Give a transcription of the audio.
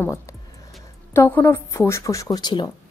তখন ওর ফোঁস ফোঁস করছিল।